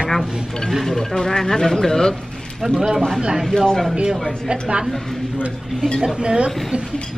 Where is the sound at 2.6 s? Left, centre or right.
Centre.